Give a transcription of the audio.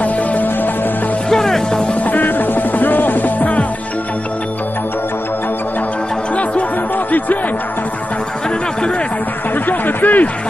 Got it in your town. Last one for the Marky J. And then after this, we've got the D.